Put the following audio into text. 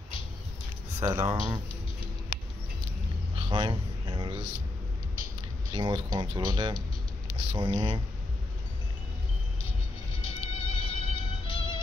سلام، می‌خوایم امروز remote control سونی.